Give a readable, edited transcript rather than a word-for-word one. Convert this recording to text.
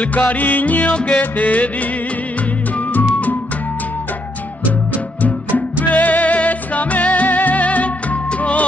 Cariño que te di. Bésame.